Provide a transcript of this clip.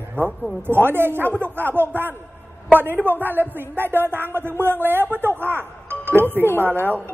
ขอเดชะพระเจ้าค่ะพระองค์ท่านบัดนี้ที่พระองค์ท่านเล็บสิงห์ได้เดินทางมาถึงเมืองแล้วพระเจ้าค่ะ เล็บสิงห์มาแล้ว